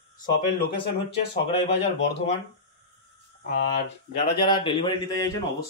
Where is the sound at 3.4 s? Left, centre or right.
Left.